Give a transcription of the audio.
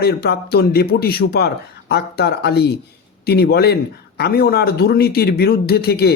প্রাক্তন deputy super Akter Ali. তিনি বলেন, আমি ওনার দুর্নীতির বিরুদ্ধে থেকে।